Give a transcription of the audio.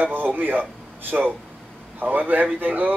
Hold me up. So, however everything goes.